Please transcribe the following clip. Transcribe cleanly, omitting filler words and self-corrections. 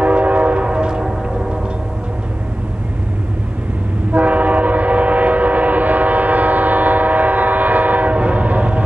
(no speech)